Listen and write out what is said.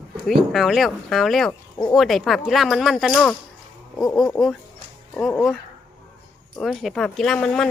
เฮ้ยหาวแล้วหาวแล้วโอ้โอ้ได้ภาพกีฬามันๆตะเนาะโอ้โอ้โอ้ โอ้โอ้ โอ้ยได้ภาพกีฬามันๆ